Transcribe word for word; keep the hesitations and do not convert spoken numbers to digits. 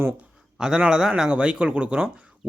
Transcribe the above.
அதனால தான் நாங்கள் வைக்கோல் கொடுக்குறோம்.